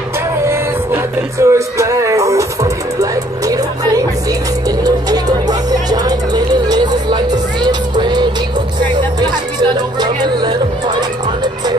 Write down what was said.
There is nothing to explain. I'm a fucking black needle, cream seats in the regal, rock the giant linen lenses, like to see him spread eagle to the bitch to the club and let a party on the table.